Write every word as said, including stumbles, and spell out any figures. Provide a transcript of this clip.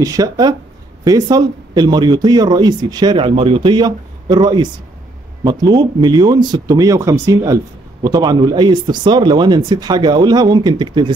الشقة فيصل المريوطية الرئيسي، شارع المريوطية الرئيسي. مطلوب مليون ستمية وخمسين ألف. وطبعا ولأي استفسار لو أنا نسيت حاجة أقولها ممكن تكتب.